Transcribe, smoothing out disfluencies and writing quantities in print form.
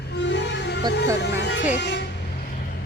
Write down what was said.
પથ્થરના છે.